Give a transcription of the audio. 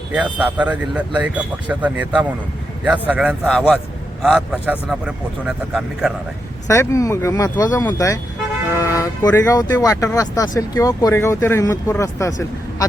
या सातारा जिल्ह्यातला एका पक्षाचा नेता म्हणून या सगळ्यांचा आवाज हा प्रशासनापर्यंत पोहोचवण्याचं काम मी करणार आहे. साहेब, मग महत्त्वाचा मुद्दा आहे, कोरेगाव ते वाठार रस्ता असेल किंवा कोरेगाव ते रहिमतपूर रस्ता असेल.